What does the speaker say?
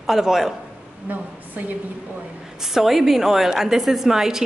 Olive oil. No, soybean oil. Soybean oil, and this is my